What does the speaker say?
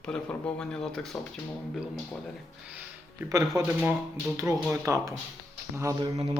Перефарбовані латекс Оптималом в білому кольорі. І переходимо до другого етапу. Нагадую, ми